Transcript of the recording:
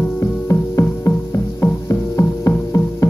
(no speech)